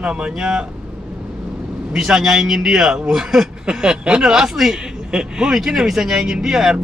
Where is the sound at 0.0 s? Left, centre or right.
Right.